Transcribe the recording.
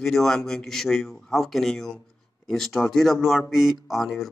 Video I'm going to show you how can you install TWRP on your